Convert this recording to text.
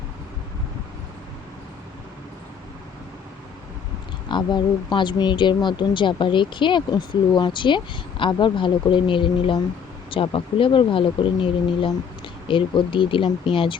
আবারও 5 মিনিটের মতন চাপা রেখে স্লো আঁচে আবার ভালো করে নেড়ে নিলাম। চাপা খুলে আবার ভালো করে নেড়ে নিলাম। এরপর দিয়ে দিলাম পেঁয়াজ।